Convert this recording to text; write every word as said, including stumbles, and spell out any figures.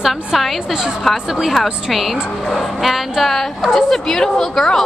Some signs that she's possibly house trained, and uh, just a beautiful girl.